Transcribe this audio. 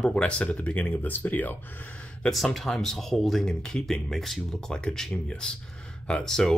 What I said at the beginning of this video, that sometimes holding and keeping makes you look like a genius. So